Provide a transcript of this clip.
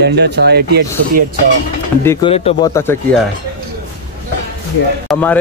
छ, 88 48 छ। डेकोरेट तो बहुत अच्छा किया है। हमारे।